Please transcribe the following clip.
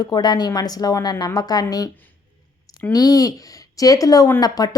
కూడా నీ మనసులో ఉన్న నమ్మకాన్ని, నీ చేతిలో ఉన్న పట్టు.